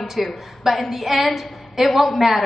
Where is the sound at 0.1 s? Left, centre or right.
Centre.